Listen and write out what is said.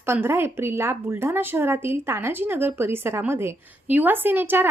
15 एप्रिलला बुलढाणा शहरातील तानाजीनगर परिसरामध्ये युवा सेनेच्या.